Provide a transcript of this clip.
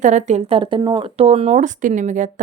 ಥರ ತೇಲ್ತಾ ಇರುತ್ತೆ. ನೋಡಿಸ್ತೀನಿ ನಿಮಗೆ.